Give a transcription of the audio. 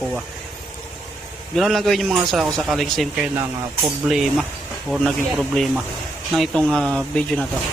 Ganoon lang gawin yung mga sir kung sakaling same kayo ng problema or naging problema ng itong video na to.